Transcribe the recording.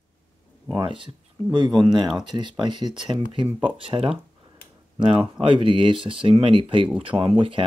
Right, so move on now to this basically 10-pin box header. Now, over the years, I've seen many people try and wick out.